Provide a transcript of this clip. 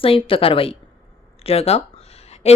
संयुक्त कारवाई. जळगाव.